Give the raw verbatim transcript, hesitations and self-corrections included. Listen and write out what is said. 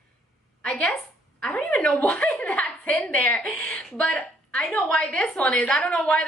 I guess, I don't even know why that's in there, but I know why this one is. I don't know why.